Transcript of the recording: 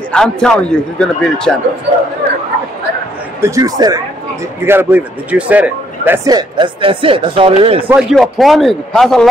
I'm telling you, he's going to be the champion. The Juice said it. You got to believe it. The Juice said it. That's it. That's it. That's all there is. But your opponent has a lot.